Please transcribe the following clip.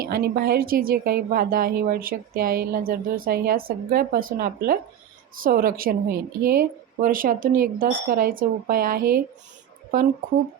आणि बाहेरची जे काही बाधा आहे, वाईट शक्ती आहे, नजरदोष आहे, ह्या सगळ्यापासून आपलं संरक्षण होईल. हे वर्षातून एकदाच करायचं उपाय आहे, पण खूप.